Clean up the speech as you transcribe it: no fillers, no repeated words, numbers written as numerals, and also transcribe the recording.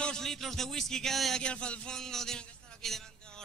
2 litros de whisky que hay aquí al fondo tienen que estar aquí delante ahora.